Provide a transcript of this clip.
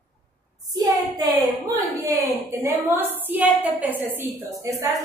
7. Muy bien, tenemos 7 pececitos. ¿Estás